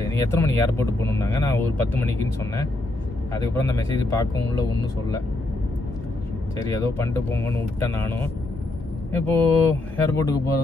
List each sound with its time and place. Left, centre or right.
0.1 s speech: centre
6.7 s speech: centre